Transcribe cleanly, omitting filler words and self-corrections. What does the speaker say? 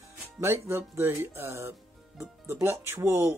Make the blotch wool